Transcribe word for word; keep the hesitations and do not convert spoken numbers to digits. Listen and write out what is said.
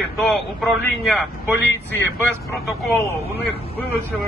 До управління поліції без протоколу. У них вилучили.